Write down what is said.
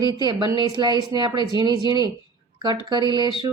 રીતે બંને સ્લાઇસને આપણે ઝીણી ઝીણી કટ કરી લેશું.